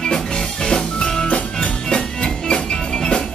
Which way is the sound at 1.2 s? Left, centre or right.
Left.